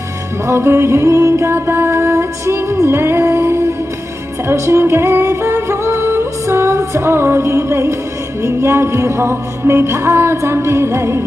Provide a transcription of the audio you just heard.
无惧远隔8千里，就算几番风霜做预备，明日如何未怕暂别离。